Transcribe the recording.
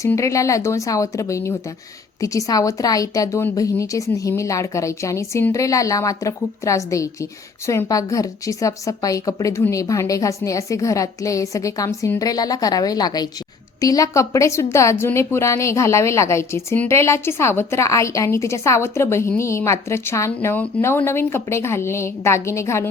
सिंड्रेलाला दोन सावत्र बहिणी होत्या. तिची सावत्र आई त्या दोन बहिणीचेच नेहमी लाड करायची आणि सिंड्रेलाला मात्र खूप त्रास द्यायची. स्वयंपाक, घरची साफसफाई, कपडे धुणे, भांडे घासणे असे घरातले सगळे काम सिंड्रेलाला करावे लागायचे. तिला कपडेसुद्धा जुने पुराणे घालावे लागायचे. सिंड्रेलाची सावत्र आई आणि तिच्या सावत्र बहिणी मात्र छान नवनवीन कपडे घालणे, दागिने घालून.